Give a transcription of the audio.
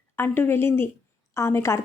అంటూ వెళ్ళింది. ఆమెకు.